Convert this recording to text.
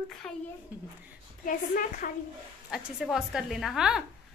खाइए जैसे मैं खा रही हूँ। अच्छे से वॉश कर लेना। हाँ।